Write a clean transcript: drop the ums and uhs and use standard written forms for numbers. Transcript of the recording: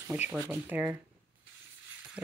Which word went there?